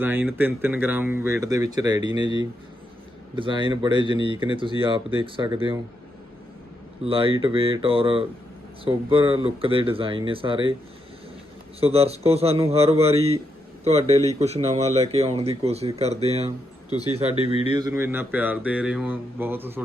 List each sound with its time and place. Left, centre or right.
0.0 s speech: centre
3.3 s speech: centre
7.0 s speech: centre
11.8 s speech: right